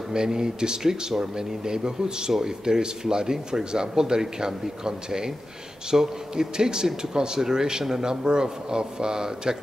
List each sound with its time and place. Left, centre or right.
0.1 s speech: centre